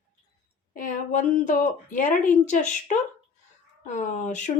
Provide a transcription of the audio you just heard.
ಒಂದು 2 ಇಂಚಷ್ಟು ಶುಂಠಿ.